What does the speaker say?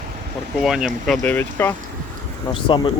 Паркуванням К9К. Наш самий.